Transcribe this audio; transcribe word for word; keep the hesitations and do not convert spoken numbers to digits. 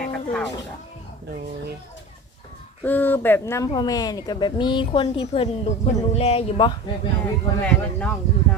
ก็เฒ่าแล้ว โดย คือแบบนำพ่อแม่นี่ก็แบบมีคนที่เพิ่นดูเพิ่นดูแลอยู่บ่ แม่พ่อแม่นี่น้องอยู่น